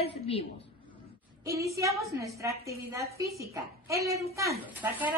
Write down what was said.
Vivos. Iniciamos nuestra actividad física. El educando sacará.